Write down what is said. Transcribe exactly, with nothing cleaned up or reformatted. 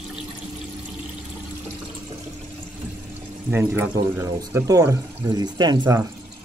Ventilatorul de la uscător, rezistența.